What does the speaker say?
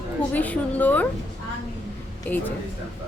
খুবই সুন্দর। এই যে।